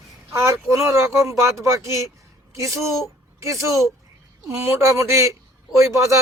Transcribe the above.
আর কোনো রকম বাদ বাকি কিছু কিছু মোটামুটি ওই বাজার।